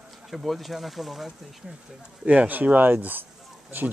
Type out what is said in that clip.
És a Boldizsárnak a lovát te ismerted? Yeah, she rides. She.